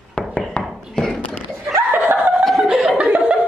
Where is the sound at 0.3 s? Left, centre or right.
Left.